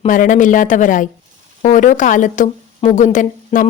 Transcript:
മരണമില്ലാത്തവരായി. ഓരോ കാലത്തും മുകുന്ദൻ.